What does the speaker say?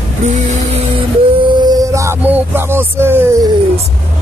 Primeira mão pra vocês.